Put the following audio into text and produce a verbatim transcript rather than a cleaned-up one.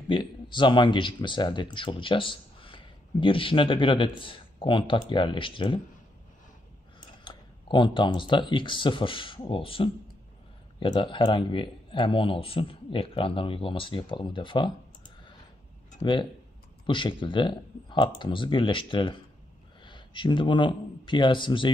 Bir zaman gecikmesi elde etmiş olacağız. Girişine de bir adet kontak yerleştirelim. Kontağımız da X sıfır olsun. Ya da herhangi bir M on olsun. Ekrandan uygulamasını yapalım bu defa. Ve bu şekilde hattımızı birleştirelim. Şimdi bunu P L C'mize.